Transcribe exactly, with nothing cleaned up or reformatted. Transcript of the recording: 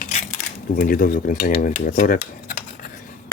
Tu będzie do dokręcenia wentylatorek.